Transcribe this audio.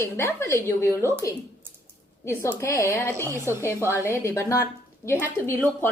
Definitely you will looking. It's okay. I think it's okay for a lady, but not you have to be look.